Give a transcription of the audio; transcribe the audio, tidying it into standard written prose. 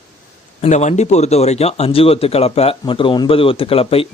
இந்த வண்டி பொறுத்த வரைக்கும் 5 கொத்து கலப்பை மற்றும் 9 கொத்து கலப்பை,